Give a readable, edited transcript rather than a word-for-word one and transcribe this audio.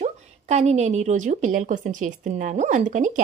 కానీ నేను ఈరోజు పిల్లల కోసం చేస్తున్నాను, అందుకని.